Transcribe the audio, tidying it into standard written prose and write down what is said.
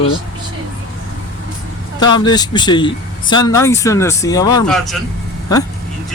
Tamam, değişik bir şey. Sen hangisi önerirsin ya, var mı? Tarçın. He?